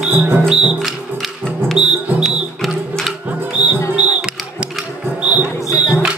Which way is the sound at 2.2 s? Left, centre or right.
Centre.